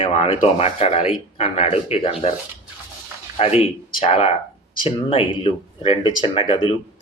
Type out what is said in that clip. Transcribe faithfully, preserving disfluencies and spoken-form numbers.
ఆమెతో మాట్లాడాలి అన్నాడు యుగంధర్. అది చాలా చిన్న ఇల్లు, రెండు చిన్న గదులు.